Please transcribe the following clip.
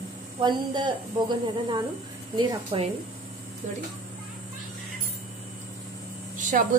ಒಂದು ಬೋಗನ್ಯಾಗ ನಾನು ನೀರು ಹಾಕ್ಕೊಂಡೇನಿ ನೋಡಿ.